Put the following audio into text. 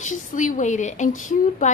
Anxiously waited and queued by